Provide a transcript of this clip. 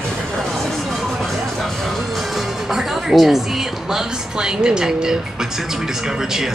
Our daughter Jessie loves playing detective. But since we discovered she has